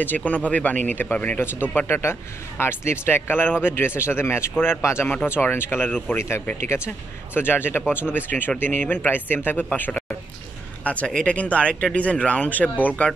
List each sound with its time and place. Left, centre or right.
0.0 s speech: left
1.9 s a man's voice: left
5.0 s a man's voice: left
6.1 s speech: left
7.3 s a man's voice: left